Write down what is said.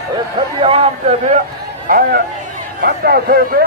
هي سڄي عوام چئي ٿي ۽ ممتاز چئي ٿي.